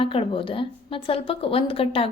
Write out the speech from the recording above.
ಹಾಕೊಳ್ಬೋದು. ಮತ್ತು ಸ್ವಲ್ಪ ಒಂದು ಕಟ್ಟಾಗ.